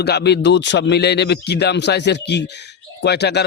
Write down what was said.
গাভীর দুধ সব মিলিয়ে নেবে, কি দাম চাইছে, কি কয় টাকার।